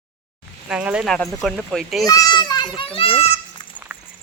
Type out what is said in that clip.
ഞങ്ങൾ നടന്നുകൊണ്ട് പോയിട്ടേ இருக்கும்போது.